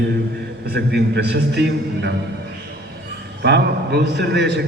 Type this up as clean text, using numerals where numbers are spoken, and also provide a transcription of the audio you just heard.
പ്രസക്തിയും പ്രശസ്തിയും ഉണ്ടാകും. അപ്പോൾ ആ ബഹുസ്വരതയെ.